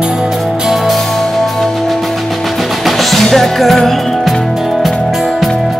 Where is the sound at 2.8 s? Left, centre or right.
Centre.